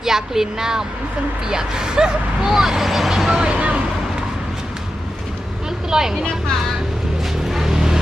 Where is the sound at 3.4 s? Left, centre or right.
Right.